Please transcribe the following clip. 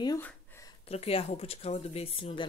Troquei a roupa de cama do beicinho dela.